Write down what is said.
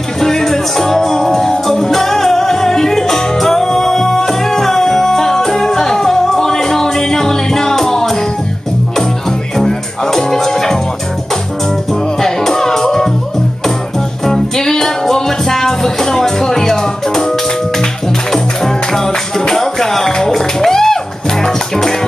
You play that song all night, on and on and on. On and on and on and on. Hey. Give it up one more time for Kanoa and Cody, y'all. Cow, chicken, cow, cow. Chicken.